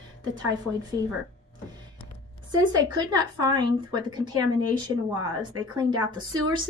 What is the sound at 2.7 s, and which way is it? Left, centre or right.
A woman's voice, centre.